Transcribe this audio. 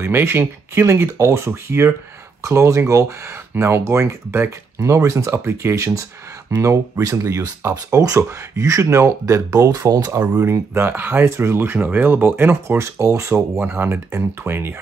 Animation, killing it also here, closing all. Now going back, no recent applications, no recently used apps. Also, you should know that both phones are running the highest resolution available and of course also 120